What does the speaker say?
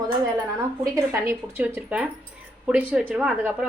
முதல் வேலை என்னென்னா குடிக்கிற தண்ணியை பிடிச்சி வச்சுருப்பேன். அதுக்கப்புறம்.